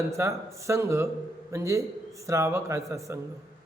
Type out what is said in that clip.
संघ म्हणजे श्रावकाचा संघ.